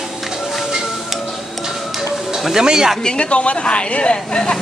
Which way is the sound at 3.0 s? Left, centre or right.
Left.